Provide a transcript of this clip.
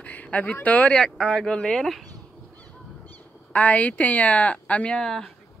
A Vitória, a goleira. Aí tem a minha.